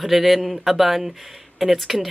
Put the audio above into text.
Put it in a bun, and it's